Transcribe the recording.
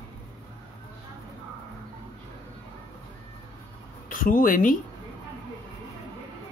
Through any.